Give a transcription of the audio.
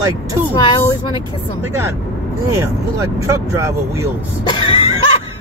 Like tubes. That's why I always want to kiss them. They got, damn, look like truck driver wheels.